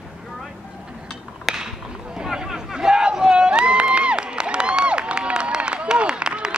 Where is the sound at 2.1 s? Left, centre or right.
Centre.